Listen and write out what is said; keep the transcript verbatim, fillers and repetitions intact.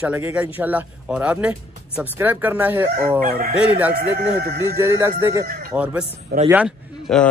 लगेगा इंशाल्लाह। और आपने सब्सक्राइब करना है और डेली व्लॉग्स देखने हैं तो please daily vlogs देखें। और बस रैयान।